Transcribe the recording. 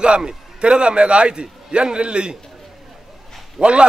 Tirada meegahayti yan laleeyi wallahi.